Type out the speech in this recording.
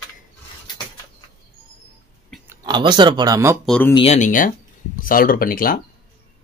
அவசரப்படாமல் பொறுமையாக நீங்கள் சால்டர் பண்ணிக்கலாம்.